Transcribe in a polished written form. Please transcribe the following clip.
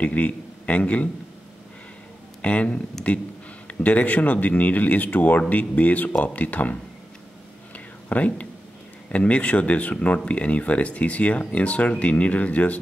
Degree angle, and the direction of the needle is toward the base of the thumb, right? And make sure there should not be any paresthesia. Insert the needle just